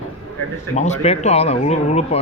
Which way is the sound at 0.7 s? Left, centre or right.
Centre.